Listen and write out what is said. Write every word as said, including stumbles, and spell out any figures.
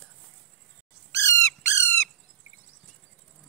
(no speech)